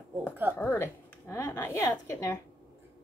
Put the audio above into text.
Little cup. Pretty. Not yet. It's getting there.